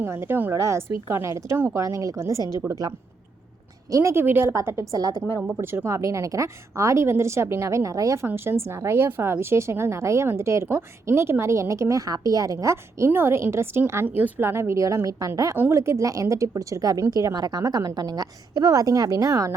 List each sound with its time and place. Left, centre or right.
0.0 s a woman's voice: right
0.5 s a woman's voice: right
2.6 s a woman's voice: right
4.1 s a woman's voice: right
4.5 s a woman's voice: right
4.9 s a woman's voice: right
5.5 s a woman's voice: right
8.3 s a woman's voice: right